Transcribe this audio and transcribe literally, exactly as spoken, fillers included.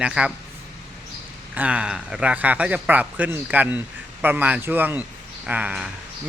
นะครับ อ่าราคาเขาจะปรับขึ้นกันประมาณช่วงอ่า